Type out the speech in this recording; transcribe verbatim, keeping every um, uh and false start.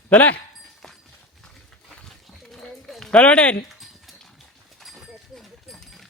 चला चल वाटेन.